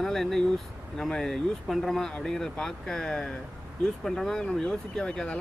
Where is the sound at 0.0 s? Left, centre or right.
Centre.